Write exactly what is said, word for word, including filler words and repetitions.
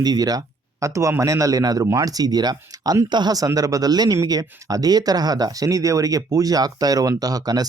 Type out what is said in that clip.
ಹೊಂದಿದ್ದೀರಾ ಅಥವಾ ಮನೆಯಲ್ಲೇನಾದರೂ ಮಾಡಿಸಿದ್ದೀರಾ, ಅಂತಹ ಸಂದರ್ಭದಲ್ಲೇ ನಿಮಗೆ ಅದೇ ತರಹದ ಶನಿದೇವರಿಗೆ ಪೂಜೆ ಆಗ್ತಾ ಇರುವಂತಹ ಕನಸು.